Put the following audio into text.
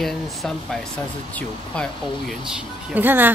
1339块欧元起跳。你看啊。